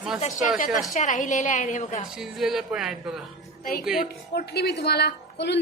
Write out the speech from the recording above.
मस्त. तशाच्या तशा राहिलेल्या आहेत, हे बघा. शिजलेले पण आहेत बघा. तर ही कोटली मी तुम्हाला खोलून.